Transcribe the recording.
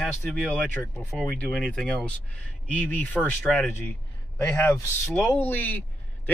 Has to be electric before we do anything else. EV first strategy. They have slowly.